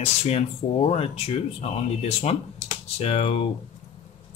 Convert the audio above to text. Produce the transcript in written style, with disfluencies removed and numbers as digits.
S3 and 4 I choose only this one. So.